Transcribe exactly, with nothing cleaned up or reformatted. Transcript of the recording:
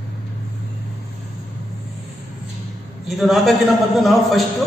ಇದನ್ನ ಹಾಕೋಕ್ಕಿಂತ ಮೊದಲು ನಾವು ಫಸ್ಟು.